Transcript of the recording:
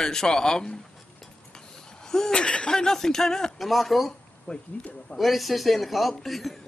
Hey, nothing came out. Now, Michael, Wait, can you get the where did Sue in the club?